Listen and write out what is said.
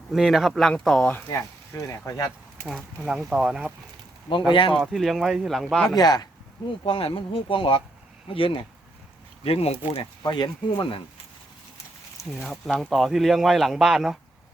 นี่นะครับรังต่อ เนี่ยคือเนี่ยคอยชัด นะครับรังต่อนะครับ มองไปยัง รังต่อที่เลี้ยงไว้ที่หลังบ้าน มาเพียหูกวางนั่นมันหูกวางออกมายืนเนี่ยยืนมองกูเนี่ยพอเห็นหูมันนั่น นี่นะครับรังต่อที่เลี้ยงไว้หลังบ้านเนาะ